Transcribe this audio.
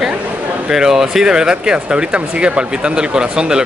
Pero sí, de verdad que hasta ahorita me sigue palpitando el corazón de lo